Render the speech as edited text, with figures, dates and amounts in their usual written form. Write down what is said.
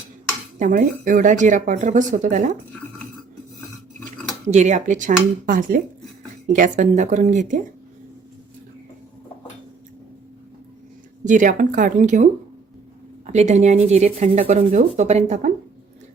त्यामुळे एवढा जिरा पावडर बस होतो त्याला. जिरे आपले छान भाजले. गॅस बंद करून घेते. जिरे आपण काढून घेऊ. आपले धने आणि जिरे थंड करून घेऊ. तोपर्यंत आपण